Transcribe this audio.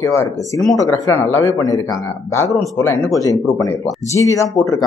ஓகேவா இருக்கு. சினிமோட்டோகிராஃபிலாம் நல்லாவே பண்ணியிருக்காங்க. பேக்ரவுண்ட் ஸ்கோர்லாம் இன்னும் கொஞ்சம் இம்ப்ரூவ் பண்ணிருக்கலாம். ஜிவி தான் போட்டிருக்காங்க.